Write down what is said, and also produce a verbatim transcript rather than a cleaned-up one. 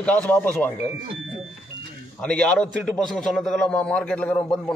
காசு வாபஸ் வாங்க. அன்னைக்கு யாரோ திருட்டு பசங்க சொன்னதுக்கெல்லாம் மார்க்கெட்டில் இருக்கிறவங்க பந்த்.